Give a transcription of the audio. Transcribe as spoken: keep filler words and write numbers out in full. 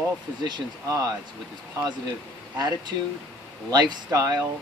All physicians' odds with his positive attitude, lifestyle,